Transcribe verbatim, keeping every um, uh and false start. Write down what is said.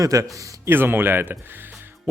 І замовляєте.